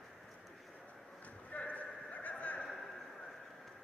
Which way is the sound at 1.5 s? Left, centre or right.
Left.